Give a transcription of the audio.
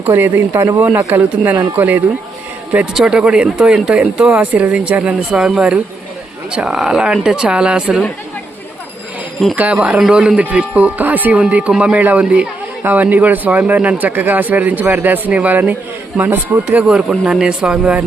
అనుకోలేదు, ఇంత అనుభవం నాకు కలుగుతుందని అనుకోలేదు. ప్రతి చోట కూడా ఎంతో ఎంతో ఎంతో ఆశీర్వదించారు నన్ను స్వామివారు. చాలా అంటే చాలా. అసలు ఇంకా వారం రోజులు ఉంది ట్రిప్పు, కాశీ ఉంది, కుంభమేళా ఉంది. అవన్నీ కూడా స్వామివారు నన్ను చక్కగా ఆశీర్వదించి వారి దర్శనం ఇవ్వాలని మనస్ఫూర్తిగా కోరుకుంటున్నాను నేను స్వామివారిని.